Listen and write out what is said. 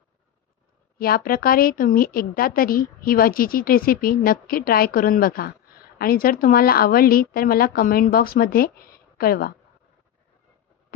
या प्रकारे तुम्ही एकदा तरी ही भाजीची रेसिपी नक्की ट्राय करून बघा आणि जर तुम्हाला आवडली तर मला कमेंट बॉक्समध्ये कळवा.